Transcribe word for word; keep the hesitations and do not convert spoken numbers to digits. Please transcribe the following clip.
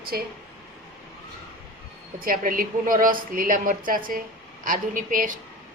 છે. પછી આપણે લીંબુનો રસ, લીલા મરચાં છે, આદુની પેસ્ટ.